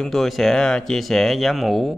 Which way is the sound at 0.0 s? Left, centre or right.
Centre.